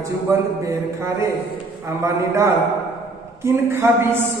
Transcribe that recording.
બાજુબંધ બેરખા રે, આંબાની ડાળ કિનખાબી.